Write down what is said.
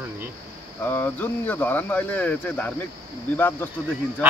नि। जुन यो धरानमा अहिले चाहिँ धार्मिक विवाद जस्तो देखिन्छ।